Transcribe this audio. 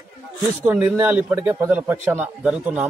తీసుకున్న నిర్ణయాలు ఇప్పటికే ప్రజల పక్షాన జరుగుతున్న.